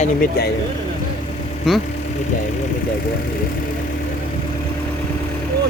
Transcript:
อันนี้เม็ดใหญ่เลย หืม เม็ดใหญ่เม็ดใหญ่กว่าอันนี้เลย โอ้